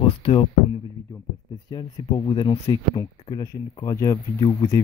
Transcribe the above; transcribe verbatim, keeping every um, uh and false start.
Roster pour une nouvelle vidéo un peu spéciale. C'est pour vous annoncer donc que la chaîne Coradia Vidéo vous est.